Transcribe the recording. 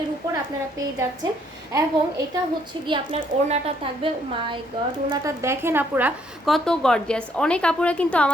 উপর আপনারা পেয়ে যাচ্ছেন। এবং এটা হচ্ছে গিয়ে আপনার ওড়নাটা থাকবে। মাই গড, ওড়নাটা দেখেন আপুরা কত গর্জিয়াস। অনেক আপুরা কিন্তু।